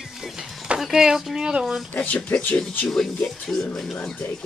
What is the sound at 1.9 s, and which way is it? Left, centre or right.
Speech, left.